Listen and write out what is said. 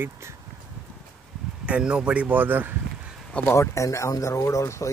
And nobody bother about, and on the road also.